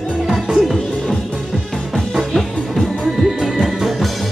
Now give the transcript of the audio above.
같이.